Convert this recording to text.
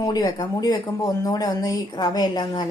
മൂടി വെക്കാം. മൂടി വെക്കുമ്പോൾ ഒന്നുകൂടെ ഒന്ന് ഈ റവയെല്ലാം നല്ല